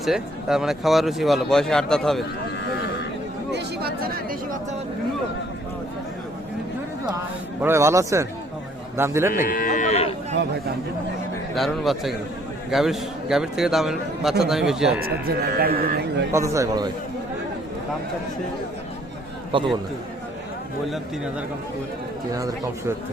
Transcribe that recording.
তার মানে খাবার রুচি ভালো, বয়সে 8 দাঁত হবে। বড় ভাই ভালো আছেন? দাম দিলেন নাকি? হ্যাঁ ভাই, দাম। দারুণ বাচ্চা কিন্তু, গাভীর থেকে দামের বাচ্চার দামই বেশি হবে। কত চাই বড় ভাই? দাম চাচ্ছে। কত বললেন? বললাম 3000 কম। 3000 কম 70।